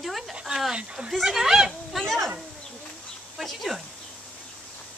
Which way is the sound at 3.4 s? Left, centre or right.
Centre.